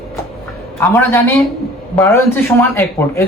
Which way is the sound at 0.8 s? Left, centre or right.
Centre.